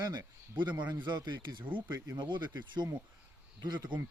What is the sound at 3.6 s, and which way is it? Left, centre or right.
Speech, right.